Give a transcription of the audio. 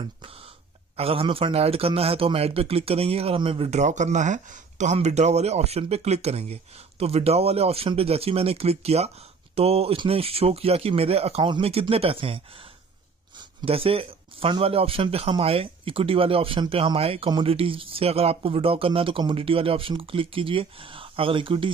अगर हमें fund add करना है तो हम ऐड पे क्लिक करेंगे, अगर हमें विड्रॉ करना है तो हम विड्रॉ वाले ऑप्शन पे क्लिक करेंगे। तो विड्रॉ वाले ऑप्शन पे जैसे ही मैंने क्लिक किया तो इसने शो किया कि मेरे अकाउंट में कितने पैसे हैं। जैसे फंड वाले ऑप्शन पे हम आए, इक्विटी वाले ऑप्शन पे हम आए, कमोडिटी से अगर आपको विड्रॉ करना है तो कमोडिटी वाले ऑप्शन को क्लिक कीजिए, अगर इक्विटी।